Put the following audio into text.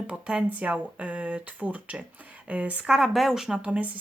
Potencjał twórczy. Skarabeusz natomiast jest